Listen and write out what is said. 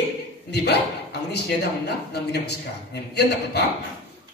Indiba angni siade angna namgni ong·ska. Ian dakgipa.